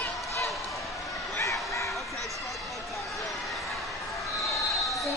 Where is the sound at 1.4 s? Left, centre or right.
Left.